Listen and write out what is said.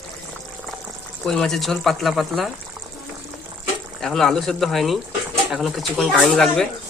কই মাছের ঝোল পাতলা পাতলা, এখনো আলু সেদ্ধ হয়নি, এখনো কিছুক্ষণ টাইম লাগবে।